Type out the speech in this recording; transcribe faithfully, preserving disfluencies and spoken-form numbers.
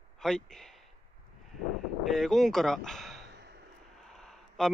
はい、えー、午後から雨。